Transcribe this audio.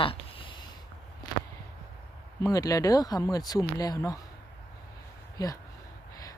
มืดแล้วเด้อค่ะ มืดซุ่มแล้วเนาะ เพีย